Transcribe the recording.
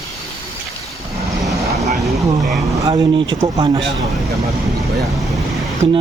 Oh, hari ni cukup panas. Kena.